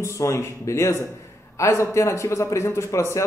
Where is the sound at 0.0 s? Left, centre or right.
Left.